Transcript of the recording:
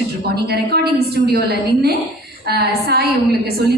இருக்கோம். நீங்க ரெக்கார்டிங் ஸ்டுடியோல நின்று சாய் உங்களுக்கு சொல்லி.